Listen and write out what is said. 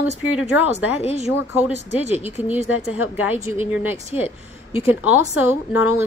Longest period of draws, that is your coldest digit. You can use that to help guide you in your next hit. You can also not only